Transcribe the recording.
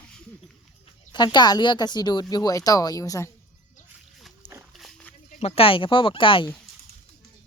คันกล้าเหลือก็สิดูดอยู่ห้วยต่ออยู่ว่าซั่น บักไก่ก็พอบักไก่